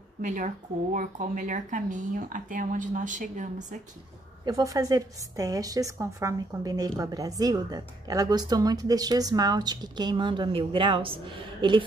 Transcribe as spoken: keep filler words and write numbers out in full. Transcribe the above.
Melhor cor, qual o melhor caminho até onde nós chegamos aqui. Eu vou fazer os testes conforme combinei com a Brasilda. Ela gostou muito deste esmalte que, queimando a mil graus, ele